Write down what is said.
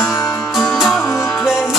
No place.